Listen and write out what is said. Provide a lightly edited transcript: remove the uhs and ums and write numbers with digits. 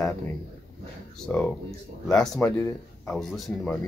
Happening. So last time I did it, I was listening to my